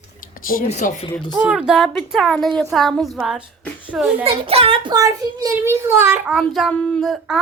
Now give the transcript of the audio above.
O misafir odası. Burada bir tane yatağımız var. Şöyle. Burada bir tane parfümlerimiz var. Amcam.